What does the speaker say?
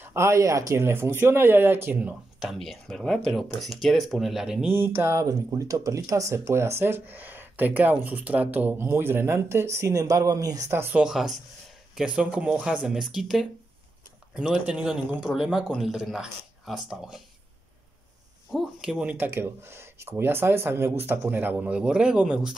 Hay a quien le funciona y hay a quien no, también, ¿verdad? Pero pues si quieres ponerle arenita, vermiculito, perlita, se puede hacer. Te queda un sustrato muy drenante. Sin embargo, a mí estas hojas, que son como hojas de mezquite, no he tenido ningún problema con el drenaje hasta hoy. Qué bonita quedó. Y como ya sabes, a mí me gusta poner abono de borrego, me gusta